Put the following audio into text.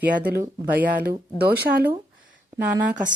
వ్యాధులు, భయాలు, దోషాలు, నానా.